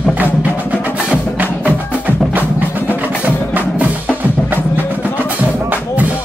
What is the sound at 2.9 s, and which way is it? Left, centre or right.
Wood block, right.